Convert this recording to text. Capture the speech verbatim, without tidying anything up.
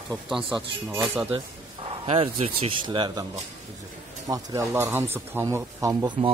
Topdan satış mağazadır. Hər cür çeşidlərdən bax. Bu cür. Materiallar hamısı pambıq, pambıq mal.